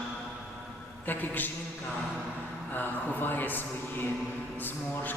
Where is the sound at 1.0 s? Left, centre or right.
Left.